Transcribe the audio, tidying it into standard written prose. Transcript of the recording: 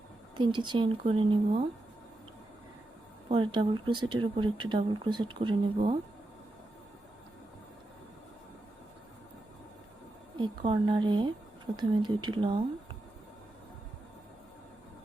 তিনটি চেইন করে নিব। পরে ডাবল ক্রোশেটের উপর একটি ডাবল ক্রোশেট করে নেব। এই কর্নারে প্রথমে দুইটি লং,